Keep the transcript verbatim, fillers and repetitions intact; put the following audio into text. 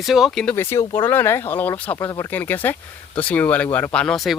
কিন্তু বেছি ওপৰলৈ নাই, অলপ অলপ চাপৰ চাপৰকৈ এনেকৈ আছে। তো ছিঙিব লাগিব আৰু পাণো আছে।